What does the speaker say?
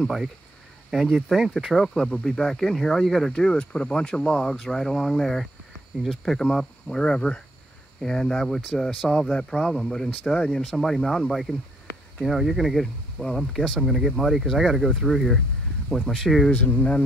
Bike. And you'd think the trail club would be back in here. All you got to do is put a bunch of logs right along there. You can just pick them up wherever, and that would solve that problem. But instead, you know, somebody mountain biking, you know, you're going to get, well, I guess I'm going to get muddy because I got to go through here with my shoes, and then